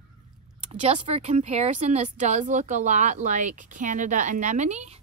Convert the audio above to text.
Just for comparison, this does look a lot like Canada anemone.